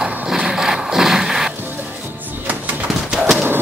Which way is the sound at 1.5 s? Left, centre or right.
Right.